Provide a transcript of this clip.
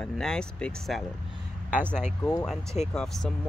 A nice big salad. As I go and take off some more.